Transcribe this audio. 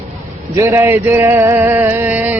Jurai, jurai.